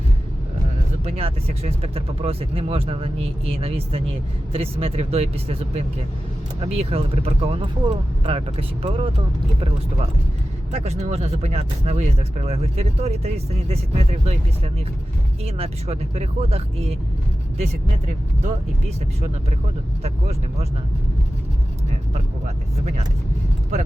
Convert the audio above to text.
Зупинятися, якщо інспектор попросить, не можна на ній і на відстані 30 метрів до і після зупинки. Об'їхали припарковану фуру, правий показчик повороту і прилаштувались. Також не можна зупинятись на виїздах з прилеглих територій та відстані 10 метрів до і після них, і на пішохідних переходах, і 10 метрів до і після пішохідного переходу також не можна паркуватись, зупинятись. Попереду.